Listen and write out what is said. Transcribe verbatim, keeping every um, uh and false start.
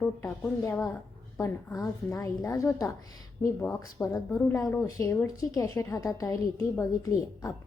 टाकून द्यावा, पण आज नाईलाज होता. मी बॉक्स परत भरू लागलो. शेवटची कॅसेट हातात राहिली. ती बघितली.